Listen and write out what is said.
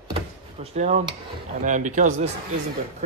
Push down, and then because this isn't a